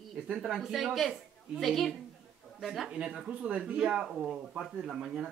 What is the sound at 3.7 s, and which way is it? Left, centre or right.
Speech, centre.